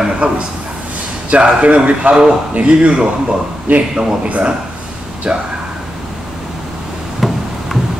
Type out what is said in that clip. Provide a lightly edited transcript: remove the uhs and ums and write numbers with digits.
하고 있습니다. 자, 그러면 우리 바로 리뷰로 한번 넘어가 볼까요? 자.